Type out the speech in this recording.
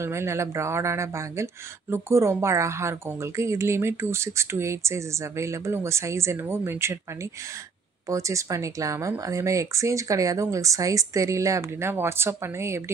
மாதிரி நல்லா ப்ராடான பேங்கிள், லுக்கும் ரொம்ப அழகாக இருக்கும் உங்களுக்கு. இதுலேயுமே 26, 28 sizes available. உங்கள் சைஸ் என்னவோ மென்ஷன் பண்ணி பர்ச்சேஸ் பண்ணிக்கலாம் மேம். அதே மாதிரி எக்ஸ்சேஞ்ச் கிடையாது. உங்களுக்கு சைஸ் தெரியல அப்படின்னா வாட்ஸ்அப் பண்ணுங்கள். எப்படி.